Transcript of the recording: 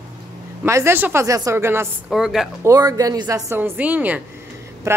Mas deixa eu fazer essa organizaçãozinha pra